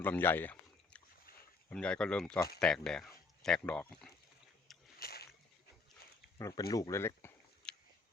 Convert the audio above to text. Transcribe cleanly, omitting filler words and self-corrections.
ลำไย ลำไยก็เริ่มแตกแดกแตกดอก มันเป็นลูกเล็กๆ